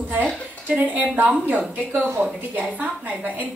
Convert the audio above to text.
Thế cho nên em đón nhận cái cơ hội này, cái giải pháp này và em.